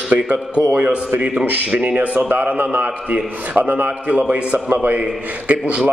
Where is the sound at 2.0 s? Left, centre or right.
Right.